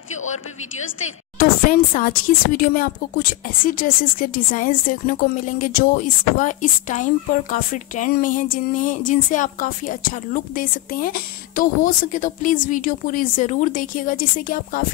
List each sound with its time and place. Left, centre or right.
1.4 s speech: left